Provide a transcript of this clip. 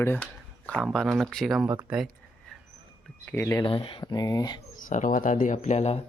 इकडे खांबाना नक्षीकाम बघताय केलेलं आहे. आणि सर्वात आधी आपल्याला.